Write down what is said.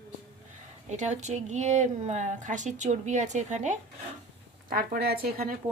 এটা হচ্ছে গিয়ে খাসির চর্বি আছে এখানে। তারপরে আছে এখানে।